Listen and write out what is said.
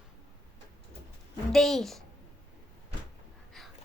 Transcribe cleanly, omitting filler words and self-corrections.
Değil.